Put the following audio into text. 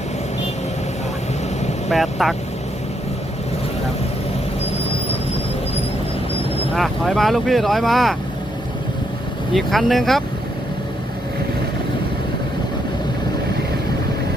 8 ตัก ครับ อ่ะถอยมาลูกพี่ถอยมา อีกคันหนึ่งครับ